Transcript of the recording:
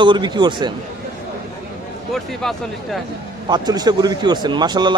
গরু বিক্রি করছেন? করছি 45টা। 45টা গরু বিক্রি করছেন, মাশাআল্লাহ।